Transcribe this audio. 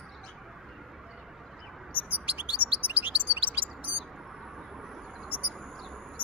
(no speech)